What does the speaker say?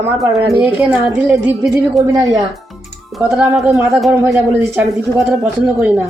আমার পারবে না। মেয়েকে না দিলে দিব্যি দিব্যি করবি না রিয়া, কথাটা আমাকে মাথা গরম হয়ে যায় বলে দিচ্ছি। আমি দিব্যি কথাটা পছন্দ করি না।